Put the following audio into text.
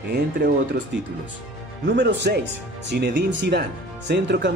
entre otros títulos. Número 6. Zinedine Zidane, centrocampista.